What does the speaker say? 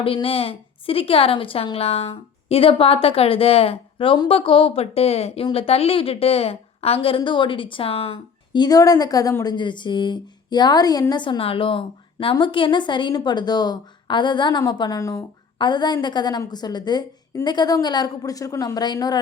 அப்படின்னு சிரிக்க ஆரம்பிச்சாங்களாம். இதை பார்த்த கழுதை ரொம்ப கோவப்பட்டு இவங்களை தள்ளி விட்டுட்டு அங்கேருந்து ஓடிடுச்சான். இதோட இந்த கதை முடிஞ்சிருச்சு. யார் என்ன சொன்னாலும் நமக்கு என்ன சரின்னு படுதோ அதை தான் நம்ம பண்ணணும். அதை தான் இந்த கதை நமக்கு சொல்லுது. இந்த கதை உங்கள் எல்லாருக்கும் பிடிச்சிருக்கும் நம்புகிறேன். இன்னொரு.